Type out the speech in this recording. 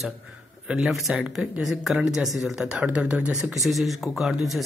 Left side पे जैसे current जैसे चलता है, धड़ धड़ धड़, जैसे किसी चीज़ को काट दो।